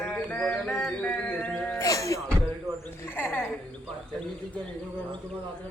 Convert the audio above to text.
ആൾക്കാരായിട്ട്.